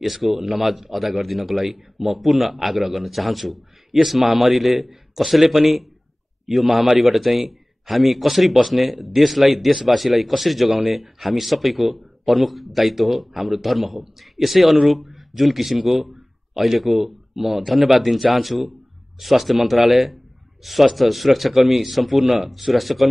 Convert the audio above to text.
यसको नमाज अदा गरिदिनको लागि म पूर्ण आग्रह गर्न चाहन्छु। यस महामारीले कसैले पनि यो महामारीबाट चाहिँ हामी कसरी बस्ने, देशलाई देशवासीलाई कसरी जोगाउने हामी सबैको प्रमुख दायित्व हो, हाम्रो धर्म हो। यसै अनुरूप जुन किसिमको अहिलेको म धन्यवाद दिन चाहन्छु स्वास्थ्य मन्त्रालय, स्वास्थ्य सुरक्षाकर्मी, सम्पूर्ण सुरक्षाकर्मी।